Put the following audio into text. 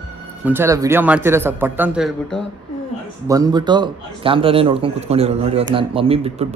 ಮುಂಚೆ ಎಲ್ಲ ವಿಡಿಯೋ ಮಾಡ್ತೀರಾ ಸರ್ ಪಟ್ ಅಂತ ಹೇಳ್ಬಿಟ್ಟು ಬಂದ್ಬಿಟ್ಟು ಕ್ಯಾಮ್ರಾನೇ ನೋಡ್ಕೊಂಡು ಕುತ್ಕೊಂಡಿರೋ ನೋಡಿ. ಇವತ್ತು ನಾನು ಮಮ್ಮಿ ಬಿಟ್ಬಿಟ್ಟು.